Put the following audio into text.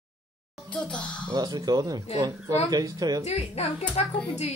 Well, that's recording. Go on, guys, carry on. Do it now. Get back up and do.